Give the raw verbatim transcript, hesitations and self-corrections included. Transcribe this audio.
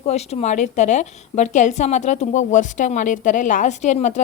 ಅಷ್ಟು ಮಾಡಿರ್ತಾರೆ, ಬಟ್ ಕೆಲಸ ಮಾತ್ರ ತುಂಬ ವರ್ಸ್ಟಾಗಿ ಮಾಡಿರ್ತಾರೆ. ಲಾಸ್ಟ್ ಇಯರ್ ಮಾತ್ರ.